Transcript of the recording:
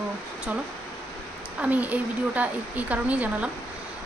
চলো, আমি এই ভিডিওটা এই কারণেই জানালাম।